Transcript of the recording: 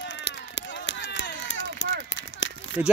Good job.